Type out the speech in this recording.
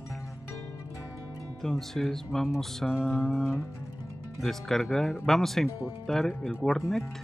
Entonces vamos a descargar, vamos a importar el WordNet.